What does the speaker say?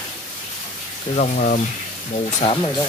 Cái dòng màu xám này nó.